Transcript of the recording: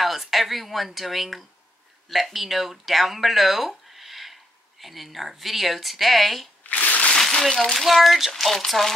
How's everyone doing? Let me know down below. And in our video today, we're doing a large Ulta.